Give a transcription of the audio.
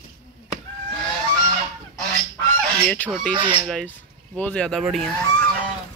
ये छोटी सी है गाइस, वो ज़्यादा बड़ी हैं।